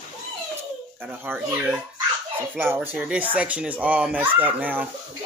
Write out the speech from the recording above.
Got a heart here, some flowers here. This section is all messed up now.